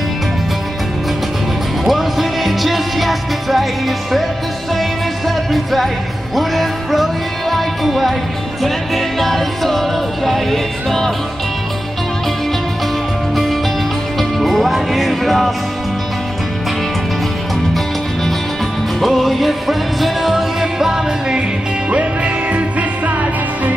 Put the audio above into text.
Wasn't it just yesterday you said the same as every day? Wouldn't throw your life away, pretending that it's all okay, it's not. When you've lost all your friends and all your family, when you decide to see.